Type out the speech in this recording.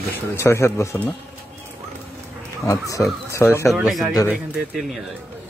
6-7 বছর না? আচ্ছা, 6-7 বছর ধরে এখান থেকে তেল নিয়ে যায়।